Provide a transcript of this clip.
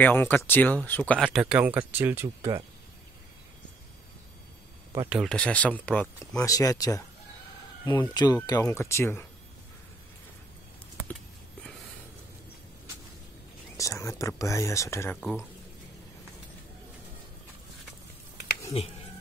Keong kecil, suka ada keong kecil juga. Padahal udah saya semprot, masih aja muncul keong kecil. Sangat berbahaya saudaraku. Nih.